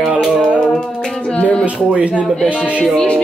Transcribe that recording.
Hallo. Nummers gooien is niet mijn beste show.